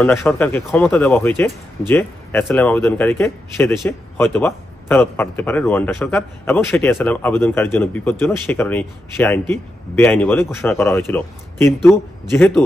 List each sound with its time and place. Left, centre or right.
0.0 s a man's voice: centre